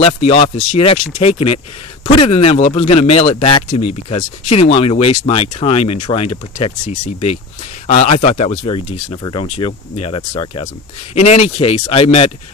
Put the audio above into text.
Left the office, she had actually taken it, put it in an envelope, was going to mail it back to me because she didn't want me to waste my time in trying to protect CCB. I thought that was very decent of her, don't you? Yeah, that's sarcasm. In any case, I met